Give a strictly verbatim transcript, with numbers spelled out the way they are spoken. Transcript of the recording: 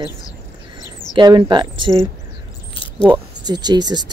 Going back to what did Jesus